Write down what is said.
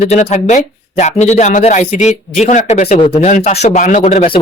জন্য থাকবে যে আপনি যদি আমাদের আইসিটি যে কোনো একটা ব্যাচে ভর্তি হন, যেমন 452 কোডের ব্যাচে।